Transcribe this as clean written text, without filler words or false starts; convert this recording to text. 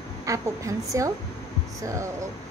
Apple Pencil. So